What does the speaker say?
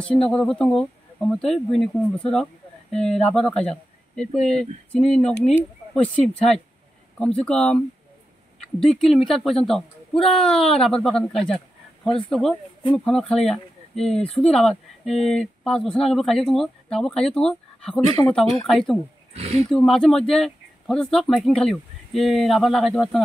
Srinagar bo tongo, omo tei buini kubun bosor rok rubber rok kaijak. Erpore chini nokni poschim side komse kom 2 kilometer porjonto pura rubber bagan kaijak. Forest rok bo kunu phano khalaiya. শুধু rubber, 5 বছর আগে bo kaijak tongo, tabuk kaijak tongo, hakor bo tongo, tabuk kai tongo. কিন্তু মাঝে মধ্যে forest rok miking khalio, rubber lagaite পারতো না।